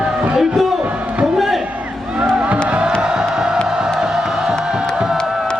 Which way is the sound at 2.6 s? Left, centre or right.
Right.